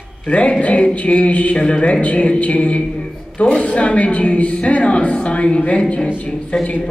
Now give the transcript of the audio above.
رهجي اچي شل رهجي اچي، تو سان منهنجي سهڻا سائين رهجي اچي. سچي.